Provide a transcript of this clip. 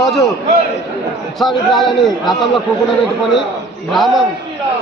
రోజు ఉత్సవ విగ్రహాలని రథంలో కూకుండా పెట్టుకొని గ్రామం.